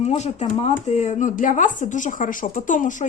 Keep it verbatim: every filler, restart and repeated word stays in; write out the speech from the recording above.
Можете мати, ну, для вас це дуже хорошо, по тому, що.